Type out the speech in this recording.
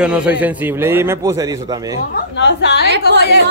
Yo no soy sensible y me puse erizo también. No sabes cómo.